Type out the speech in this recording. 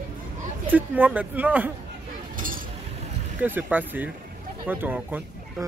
Dites-moi maintenant, que se passe-t-il quand on rencontre un